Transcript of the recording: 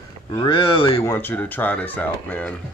Really want you to try this out, man.